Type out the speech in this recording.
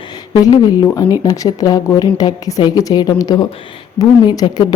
వెళ్ళు వెళ్ళు అని నక్షత్ర గోరింటాక్కి సైగ చేయడంతో భూమి చక్కెర.